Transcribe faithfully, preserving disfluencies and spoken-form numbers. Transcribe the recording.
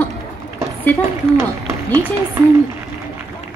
背番号にじゅうさん。